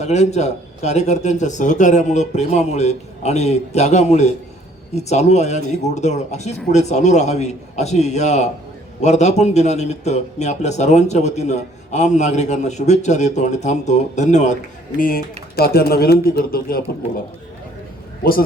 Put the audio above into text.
सगळ्यांच्या कार्यकर्त्यांच्या सहकार्यामुळं, प्रेमामुळे आणि त्यागामुळे ही चालू आहे आणि ही घोडदौड अशीच पुढे चालू राहावी अशी या वर्धापन दिनानिमित्त मी आपल्या सर्वांच्या वतीनं आम नागरिकांना शुभेच्छा देतो आणि थांबतो. धन्यवाद. मी तात्यांना विनंती करतो की आपण बोला. वसंत.